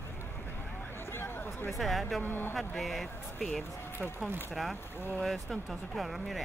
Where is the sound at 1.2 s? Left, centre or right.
Left.